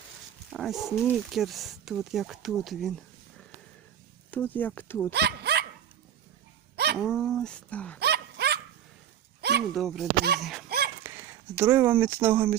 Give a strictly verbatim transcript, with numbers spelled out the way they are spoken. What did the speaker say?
А Снікерс тут як тут він. Тут як тут. Ось так. Ну, добре, друзі. Здоров'я вам міцного, міцного.